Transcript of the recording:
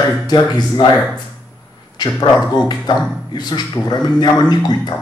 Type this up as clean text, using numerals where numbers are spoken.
Тя ги знаят, че правят гонки там и в същото време няма никой там.